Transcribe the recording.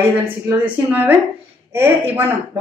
Ahí del siglo XIX. Y bueno, lo